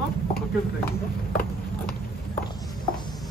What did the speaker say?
밖에서 된 건가?